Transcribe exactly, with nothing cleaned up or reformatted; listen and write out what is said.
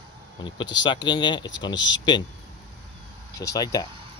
When you put the socket in there, it's gonna spin. Just like that.